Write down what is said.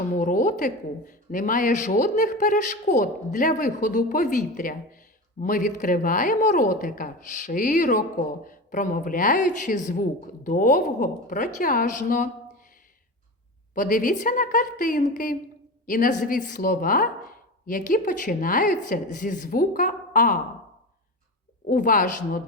Ротику немає жодних перешкод для виходу повітря. Ми відкриваємо ротика широко, промовляючи звук довго, протяжно. Подивіться на картинки і назвіть слова, які починаються зі звука А. Уважно.